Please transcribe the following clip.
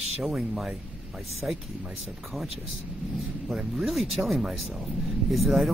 Showing my psyche, my subconscious, what I'm really telling myself is that I don't.